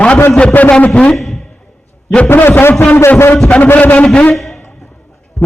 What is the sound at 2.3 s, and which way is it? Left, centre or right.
Speech, left.